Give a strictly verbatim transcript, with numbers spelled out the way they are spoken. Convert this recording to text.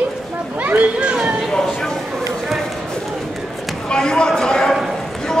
Come on, you want time. You